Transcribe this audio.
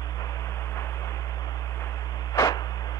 (no speech)